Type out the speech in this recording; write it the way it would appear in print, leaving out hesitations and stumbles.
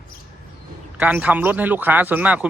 การทำรถให้ลูกค้าส่วนมากคุณ